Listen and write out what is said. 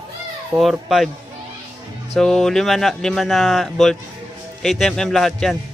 4, 5. So, lima na bolt. 8 mm lahat yan.